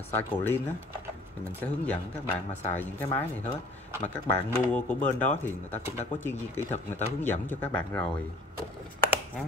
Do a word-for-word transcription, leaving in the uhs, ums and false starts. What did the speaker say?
Cyclean á, thì mình sẽ hướng dẫn các bạn mà xài những cái máy này hết. Mà các bạn mua của bên đó thì người ta cũng đã có chuyên viên kỹ thuật, người ta hướng dẫn cho các bạn rồi.